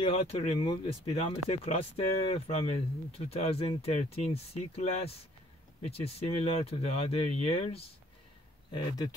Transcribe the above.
You how to remove the speedometer cluster from a 2013 C-Class, which is similar to the other years. The